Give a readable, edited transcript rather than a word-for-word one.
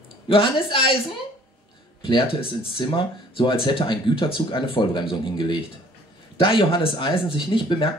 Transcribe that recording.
Johannes Eisen? Plärrte es ins Zimmer, so als hätte ein Güterzug eine Vollbremsung hingelegt. Da Johannes Eisen sich nicht bemerkbar